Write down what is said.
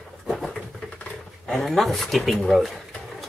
And another skipping rope.